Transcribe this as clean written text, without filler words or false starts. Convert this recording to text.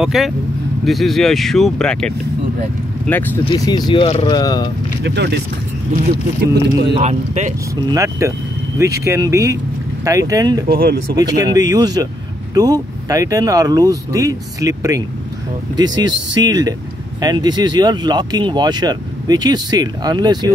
Okay, this is your shoe bracket. Next, this is your lift disc. Nut which can be tightened, which can be used to tighten or loose the slip ring. This is sealed, and this is your locking washer, which is sealed. Unless you